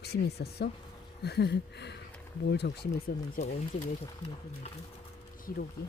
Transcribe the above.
적심했었어? 뭘 적심했었는지, 언제 왜 적심했었는지 기록이.